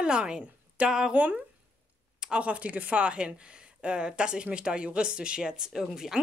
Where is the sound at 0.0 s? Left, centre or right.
Centre.